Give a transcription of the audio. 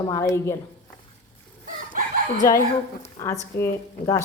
মারাই গেল। তো যাই হোক, আজকে গাছ।